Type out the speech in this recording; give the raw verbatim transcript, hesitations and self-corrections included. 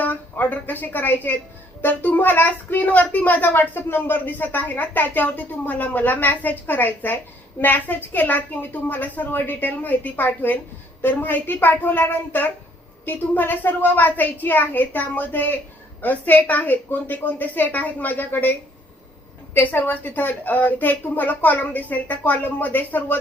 Order कसे करायचे, तर तुम्हाला स्क्रीनवरती माझा व्हॉट्सअप नंबर दिसत आहे ना, त्याच्यावरती तुम्हाला मला मेसेज करायचा आहे. मेसेज केला की मी तुम्हाला सर्व डिटेल माहिती पाठवेन. तर माहिती पाठवल्यानंतर ती तुम्हाला सर्व वाचायची आहे. त्यामध्ये सेट आहेत, कोणते कोणते सेट आहेत माझ्याकडे ते सर्व तिथं इथे एक तुम्हाला कॉलम दिसेल, त्या कॉलम मध्ये सर्व.